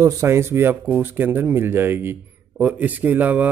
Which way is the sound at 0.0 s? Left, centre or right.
Right.